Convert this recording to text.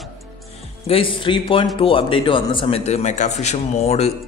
guys, 3.2 update വന്ന സമയത്ത് മെക്കാഫിഷ് mode